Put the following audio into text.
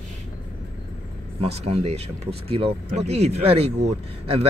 Mass condition plus kilo, but eat very good and.